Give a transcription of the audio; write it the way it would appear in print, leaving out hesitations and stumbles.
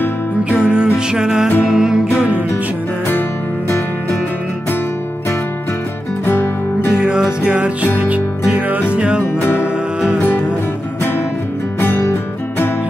Gönül çelen, gönül çelen. Biraz gerçek, biraz yalan.